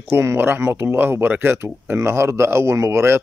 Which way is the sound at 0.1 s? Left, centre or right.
Right.